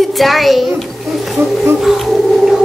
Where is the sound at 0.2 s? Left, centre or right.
Centre.